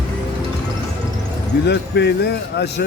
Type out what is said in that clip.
Bülent Bey'le Ayşe.